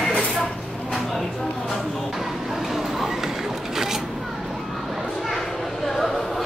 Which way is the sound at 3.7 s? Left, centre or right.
Centre.